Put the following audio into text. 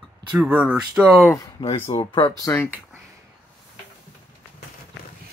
Two burner stove, nice little prep sink.